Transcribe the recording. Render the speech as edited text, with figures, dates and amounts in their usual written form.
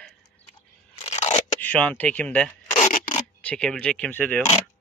Şu an tekim de çekebilecek kimse de yok.